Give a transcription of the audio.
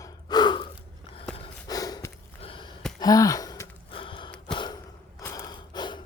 Ah.